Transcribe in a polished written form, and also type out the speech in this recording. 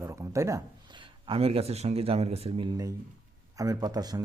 রকম, তাই না? আমের গাছের সঙ্গে জামের গাছের মিল নেই, আমের পাতার সঙ্গে।